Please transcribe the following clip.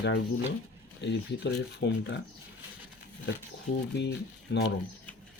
গার্ডগুলো, এই যে ভিতরের ফোমটা, এটা খুবই নরম।